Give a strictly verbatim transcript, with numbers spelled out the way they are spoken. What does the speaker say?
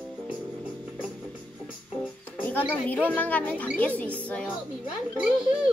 이거는 위로만 가면 다 깰 수 있어요.